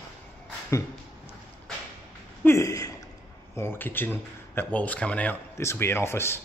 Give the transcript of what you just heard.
Yeah. More kitchen. That wall's coming out. This will be an office.